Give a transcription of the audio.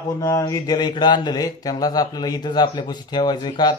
आपण विद्याला इकडं आणलेलं आहे, त्यांनाच आपल्याला इथंच आपल्यापाशी ठेवायचं का?